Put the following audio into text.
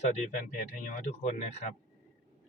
สวัสดีแฟนเพจไทยย้อทุกคนนะครับ